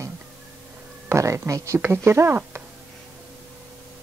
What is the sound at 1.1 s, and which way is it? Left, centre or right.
Speech, right.